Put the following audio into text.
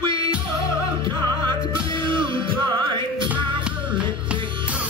We all got blue, blind, paralytic.